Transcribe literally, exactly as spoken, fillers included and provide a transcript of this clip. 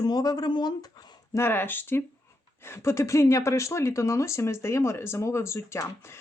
Зимове в ремонт. Нарешті. Потепління прийшло, літо на носі, ми здаємо зимове взуття.